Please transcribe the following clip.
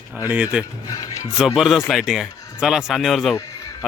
आणि इथे जबरदस्त लाइटिंग आहे. चला, सानेवर जाऊ.